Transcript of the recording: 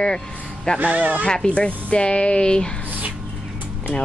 Got my little happy birthday and a